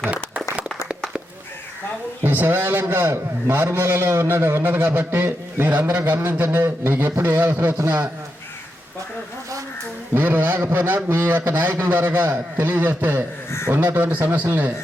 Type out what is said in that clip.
ఈ శివాయలంక మారుమూలలో ఉన్నది కాబట్టి మీరందరూ గమనించండి. మీకు ఎప్పుడు ఏ అవసరం వచ్చినా మీరు రాకపోయినా మీ యొక్క నాయకుల ద్వారా తెలియజేస్తే ఉన్నటువంటి సమస్యల్ని.